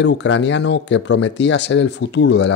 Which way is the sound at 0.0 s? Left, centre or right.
Left.